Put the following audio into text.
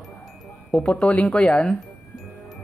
Puputulin ko yan.